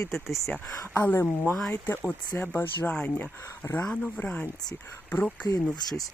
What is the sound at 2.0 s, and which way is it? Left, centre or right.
Speech, left.